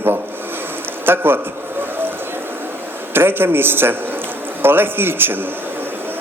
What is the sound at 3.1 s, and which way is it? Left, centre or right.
A man's voice, right.